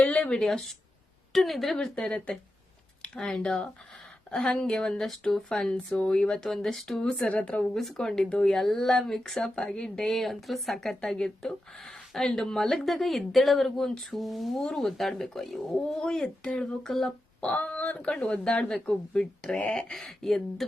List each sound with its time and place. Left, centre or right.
0.0 s a sound: left
0.3 s speech: centre
10.0 s speech: centre
16.9 s speech: centre
17.5 s speech: left; by 20.7 s centre